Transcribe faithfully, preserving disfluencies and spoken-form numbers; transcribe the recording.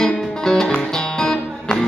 (no speech)